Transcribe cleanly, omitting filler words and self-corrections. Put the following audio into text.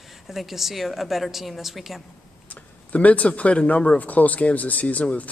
I think you'll see a better team this weekend. The Mids have played a number of close games this season with